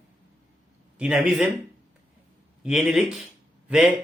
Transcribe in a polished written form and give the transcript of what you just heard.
Dinamizm, yenilik ve